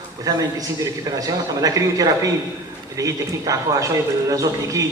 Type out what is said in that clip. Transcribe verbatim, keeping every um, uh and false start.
وثم une piscine de récupération، ثم la cryothérapie اللي هي تكنيك تعرفوها شوية بال azote liquide.